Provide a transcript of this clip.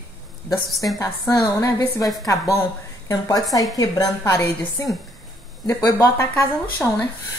Da sustentação, né? Ver se vai ficar bom. Porque não pode sair quebrando parede assim. Depois bota a casa no chão, né?